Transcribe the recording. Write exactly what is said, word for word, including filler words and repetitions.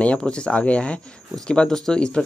नया प्रोसेस आ गया है। उसके बाद दोस्तों इस प्रकार।